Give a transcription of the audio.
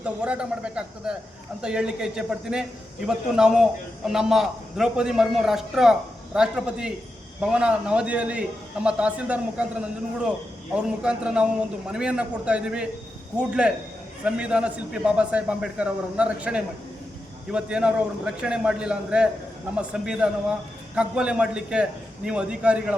ಹೋರಾಟ ಮಾಡಬೇಕಾಗ್ತದೆ ಅಂತ ಹೇಳಲಿಕ್ಕೆ ಇಚ್ಛೆ ಪಡ್ತೀನಿ. ಇವತ್ತು ನಾವು ನಮ್ಮ ದ್ರೌಪದಿ ಮುರ್ಮು ರಾಷ್ಟ್ರಪತಿ ಭವನ ನವದೆಹಲಿ ನಮ್ಮ ತಹಸೀಲ್ದಾರ್ ಮುಖಾಂತರ, ನಂಜನಗೂಡು ಅವ್ರ ಮುಖಾಂತರ ನಾವು ಒಂದು ಮನವಿಯನ್ನು ಕೊಡ್ತಾ ಇದ್ದೀವಿ. ಕೂಡಲೇ ಸಂವಿಧಾನ ಶಿಲ್ಪಿ ಬಾಬಾ ಸಾಹೇಬ್ ಅಂಬೇಡ್ಕರ್ ಅವರನ್ನು ರಕ್ಷಣೆ ಮಾಡಿ. ಇವತ್ತೇನಾದ್ರು ಅವ್ರನ್ನ ರಕ್ಷಣೆ ಮಾಡಲಿಲ್ಲ ಅಂದರೆ ನಮ್ಮ ಸಂವಿಧಾನವ ಕಗ್ಗೊಲೆ ಮಾಡಲಿಕ್ಕೆ ನೀವು ಅಧಿಕಾರಿಗಳ.